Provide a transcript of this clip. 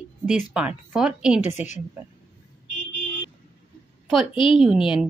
This part for A intersection B. For A union.